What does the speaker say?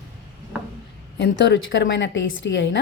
ఎంతో రుచికరమైన టేస్టీ అయిన.